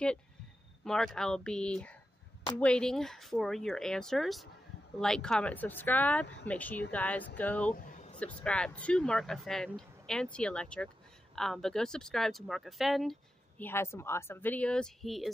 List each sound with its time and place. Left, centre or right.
0.8 s speech: centre
7.7 s a sound: left
8.2 s speech: centre